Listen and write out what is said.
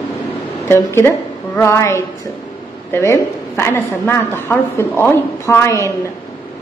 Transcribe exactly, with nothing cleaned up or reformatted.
تمام كده؟ Right. تمام؟ فأنا سمعت حرف ال I pine.